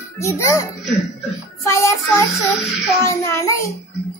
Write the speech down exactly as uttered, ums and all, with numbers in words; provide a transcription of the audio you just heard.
ഇത് ഫയർഫോഴ്സ് ഫോണാണ്.